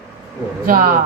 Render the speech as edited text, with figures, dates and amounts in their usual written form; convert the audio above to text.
যা।